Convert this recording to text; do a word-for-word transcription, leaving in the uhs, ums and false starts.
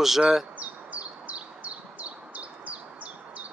Że.